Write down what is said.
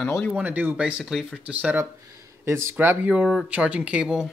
And all you want to do basically to set up is grab your charging cable.